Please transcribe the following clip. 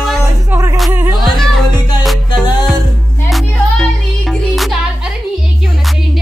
हमारी होली का एक colour. Happy Holi green colour. अरे नहीं, एक ही होना चाहिए।